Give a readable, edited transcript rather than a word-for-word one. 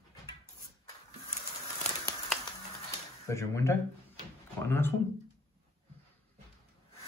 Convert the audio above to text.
Bedroom window, quite a nice one.